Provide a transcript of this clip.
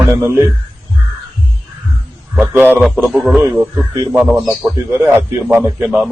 ಚುನಾವಣೆಯಲ್ಲಿ ಮತದಾರರ ಪ್ರಭುಗಳು ಇವತ್ತು ತೀರ್ಮಾನವನ್ನ ಕೊಟ್ಟಿದ್ದಾರೆ. ಆ ತೀರ್ಮಾನಕ್ಕೆ ನಾನು.